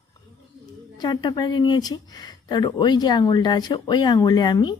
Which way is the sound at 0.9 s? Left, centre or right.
Centre.